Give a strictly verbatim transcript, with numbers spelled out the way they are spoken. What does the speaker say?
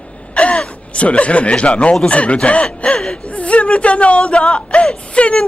Söylesene Necla, ne oldu Zümrüt'e? Zümrüt'e ne oldu ha? Senin